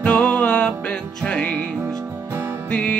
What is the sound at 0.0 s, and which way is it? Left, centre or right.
Music, centre.